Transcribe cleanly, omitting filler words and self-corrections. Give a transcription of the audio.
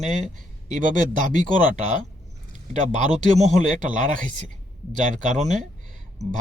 এভাবে দাবি করাটা এটা ভারতীয় মহলে একটা লাড়া খাইছে, যার কারণে।